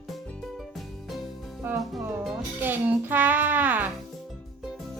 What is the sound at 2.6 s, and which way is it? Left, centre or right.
Music, right.